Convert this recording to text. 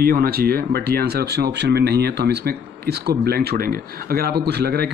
ये होना चाहिए, बट ये आंसर ऑप्शन में नहीं है, तो हम इसमें इसको ब्लैंक छोड़ेंगे। अगर आपको कुछ लग रहा है कि